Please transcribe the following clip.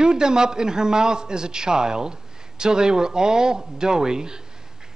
Chewed them up in her mouth as a child till they were all doughy.